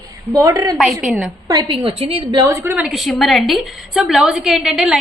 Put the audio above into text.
Border piping. Piping వచ్చింది. ఇది blouse కూడా మనకి షిమ్మర్ అండి. సో బ్లౌజ్ కి ఏంటంటే.